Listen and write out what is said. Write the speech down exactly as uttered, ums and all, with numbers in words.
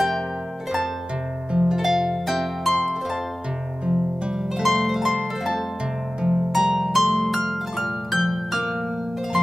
(no speech)